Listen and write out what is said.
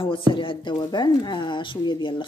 قهوة سريعة الذوبان مع شوية ديال.